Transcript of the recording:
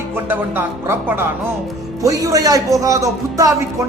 கொண்டவன் தான் புறப்படானோ, பொய்யுரையாய் போகாதோ புத்தாவி.